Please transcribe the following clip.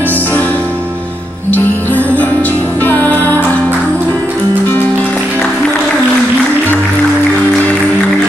Di dalam jiwa aku.